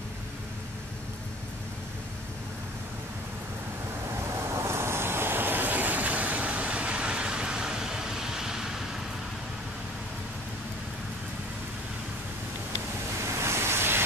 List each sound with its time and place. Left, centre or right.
4.5 s vehicle: right; by 8.8 s centre
13.2 s waves: right